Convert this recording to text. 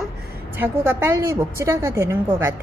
자구가 빨리 목질화가 되는 것 같아요.